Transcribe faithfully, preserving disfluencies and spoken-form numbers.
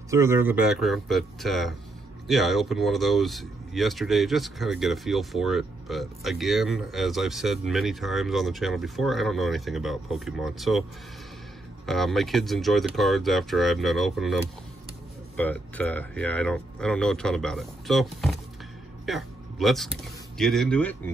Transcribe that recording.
They're there in the background, but uh, yeah, I opened one of those yesterday just to kind of get a feel for it. But again, as I've said many times on the channel before, I don't know anything about Pokemon. So uh, my kids enjoy the cards after I'm done opening them. But uh, yeah, I don't, I don't know a ton about it. So yeah, let's get into it and